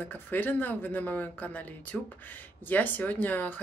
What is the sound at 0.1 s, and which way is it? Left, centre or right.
Speech, left.